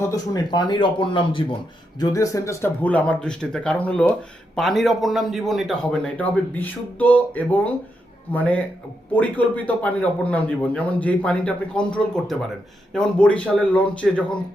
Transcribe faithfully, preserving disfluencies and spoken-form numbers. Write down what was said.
তো শুনি পানির অপর নাম জীবন। যদিও সেন্টেন্সটা ভুল আমার দৃষ্টিতে, কারণ হলো পানির অপর নাম জীবন এটা হবে না, এটা হবে বিশুদ্ধ এবং মানে পরিকল্পিত পানির অপর নাম জীবন। যেমন যেই পানিটা আপনি কন্ট্রোল করতে পারেন, যেমন বরিশালের লঞ্চে যখন।